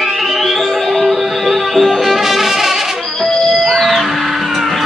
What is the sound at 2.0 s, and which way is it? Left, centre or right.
Music, centre.